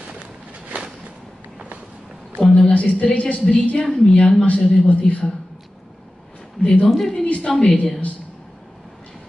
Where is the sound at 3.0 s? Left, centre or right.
Left.